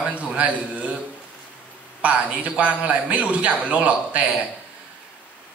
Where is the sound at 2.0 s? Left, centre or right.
Right.